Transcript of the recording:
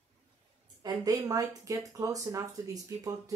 And they might get close enough to these people to